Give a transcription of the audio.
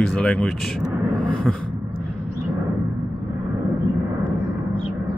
The language.